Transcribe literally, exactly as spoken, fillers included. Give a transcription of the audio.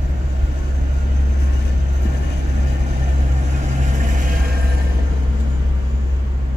(no speech)